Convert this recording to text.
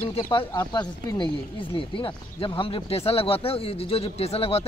इनके पास आपके पास स्पीड नहीं है इसलिए, ठीक ना। जब हम रिपीटेशन लगवाते हैं, जो रिपीटेशन लगवाते हैं।